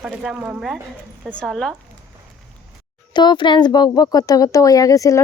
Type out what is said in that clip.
পরে যাবো আমরা, তো চলো। তো ফ্রেন্ডস, বক বক করতে করতে হইয়া গেছিল।